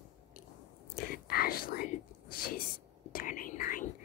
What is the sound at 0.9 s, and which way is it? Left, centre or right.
Whispering, left.